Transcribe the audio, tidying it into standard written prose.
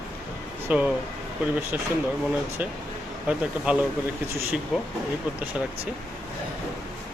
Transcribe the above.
So পরিবেশটা সুন্দর মনে হচ্ছে, হয়তো একটা ভালো করে কিছু শিখবো এই প্রত্যাশা রাখছি।